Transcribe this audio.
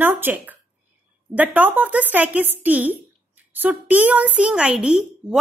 Now check. The top of the stack is T. So T on seeing ID,